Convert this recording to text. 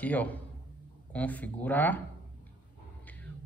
Aqui, ó, configurar.